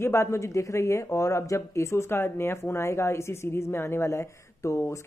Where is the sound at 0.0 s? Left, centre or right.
Left.